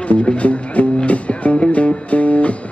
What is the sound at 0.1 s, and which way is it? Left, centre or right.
Music, left.